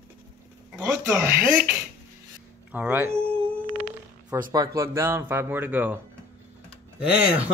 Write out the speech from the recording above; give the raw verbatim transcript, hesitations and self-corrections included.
What the heck? All right. First spark plug down, five more to go. Damn.